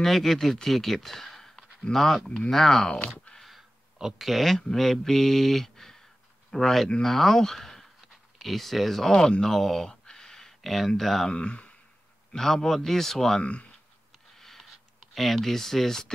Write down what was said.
Negative ticket. Not now. Okay, maybe right now. He says, oh no. And how about this one? And he says,